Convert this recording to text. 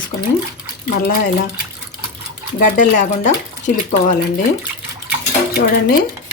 మళ్ళీ ఇలా గడ్డలు లేకుండా చిలుక్కోవాలండి. చూడండి.